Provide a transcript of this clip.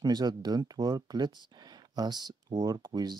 Method don't work, let us work with